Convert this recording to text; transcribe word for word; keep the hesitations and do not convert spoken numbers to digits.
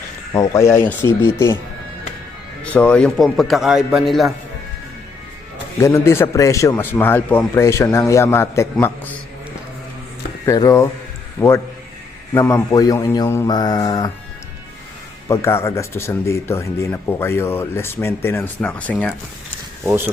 O kaya yung C B T. So, yun po ang pagkakaiba nila. Ganon din sa presyo, mas mahal po ang presyo ng Yamaha TechMax. Pero worth naman po yung inyong ma pagkakagastusan dito. Hindi na po kayo less maintenance na kasi nga uso.